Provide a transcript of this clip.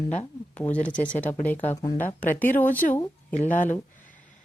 పూజలు చేసేటప్పుడే కాకుండా ప్రతిరోజు ఇల్లాలు.